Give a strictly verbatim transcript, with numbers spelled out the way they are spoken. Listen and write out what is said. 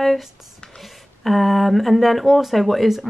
Posts. Um, and then also what is